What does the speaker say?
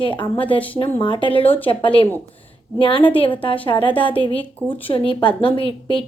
అమ్మ దర్శనం మాటలలో చెప్పలేము. జ్ఞానదేవత శారదాదేవి కూర్చొని పద్మపీఠ.